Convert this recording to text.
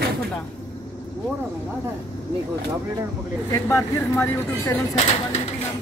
एक बार फिर हमारे YouTube channel से वाल्मीकि नाम।